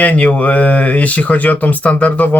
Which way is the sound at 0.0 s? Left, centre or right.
Left.